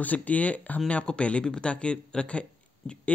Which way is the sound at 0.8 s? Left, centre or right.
Left.